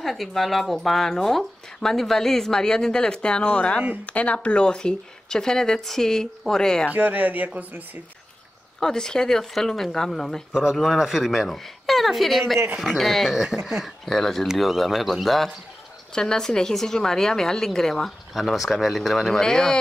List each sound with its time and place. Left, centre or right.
0.0 s a woman's voice: centre
6.9 s speech: right
8.7 s a woman's voice: centre
10.5 s a woman's voice: centre